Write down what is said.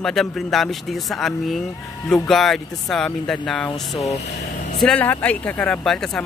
Madam Brendamish dito sa aming lugar, dito sa Mindanao. So, sila lahat ay ikakaraban kasama.